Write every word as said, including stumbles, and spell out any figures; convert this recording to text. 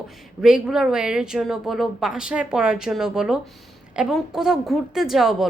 Regular ওয়্যারের জন্য বলো, বাসায় পরার জন্য বলো এবং কোথাও ঘুরতে যাও বলো।